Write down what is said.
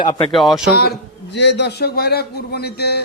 আপনাকে অসংখ্য। আর যে দর্শক ভাইরা কুরবানিতে।